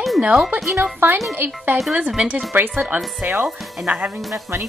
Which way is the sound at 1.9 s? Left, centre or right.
Right.